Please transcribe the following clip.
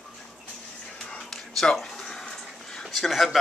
So, just gonna head back.